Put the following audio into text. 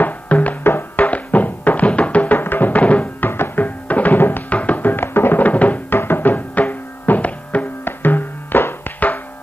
(no speech)